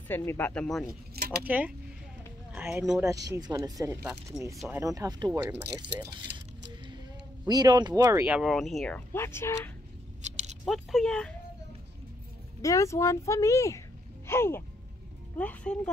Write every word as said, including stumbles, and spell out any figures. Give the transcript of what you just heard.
Send me back the money, okay? I know that she's gonna send it back to me, so I don't have to worry myself. We don't worry around here. Watch ya. What kuya? There is one for me. Hey, listen.